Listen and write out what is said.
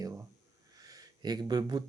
Якби.